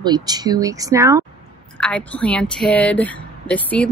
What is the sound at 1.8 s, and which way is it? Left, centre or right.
A woman's voice, centre.